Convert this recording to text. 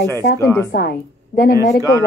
Sapan Desai, then a medical.